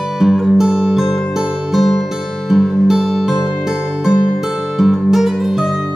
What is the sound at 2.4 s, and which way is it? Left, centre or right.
Music, centre.